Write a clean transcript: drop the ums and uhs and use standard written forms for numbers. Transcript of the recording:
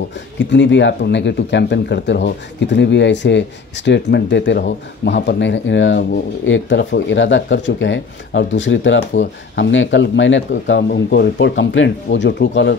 कितनी भी आप नेगेटिव कैंपेन करते रहो, कितनी भी ऐसे स्टेटमेंट देते रहो, वहाँ पर नहीं। एक तरफ इरादा कर चुके हैं और दूसरी तरफ हमने कल मैंने उनको रिपोर्ट कंप्लेंट वो जो ट्रू कॉलर।